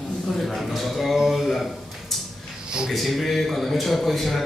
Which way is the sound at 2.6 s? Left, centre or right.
Centre.